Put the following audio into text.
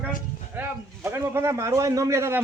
અરે વગર મફતના મારું આ નામ લેતા હતા.